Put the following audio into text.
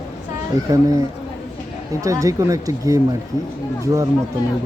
এখানে এটা যে কোনো একটা গেম আর কি, জুয়ার মতন।